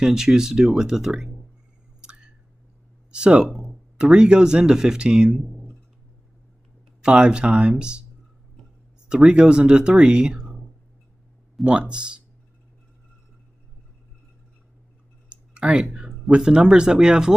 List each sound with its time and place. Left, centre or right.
0.0 s speech: centre
2.0 s chewing: centre
3.1 s speech: centre
3.6 s a sound: centre
4.6 s speech: centre
7.0 s speech: centre
9.1 s speech: centre
10.4 s a sound: centre
11.6 s speech: right
15.2 s clicking: right
16.3 s speech: centre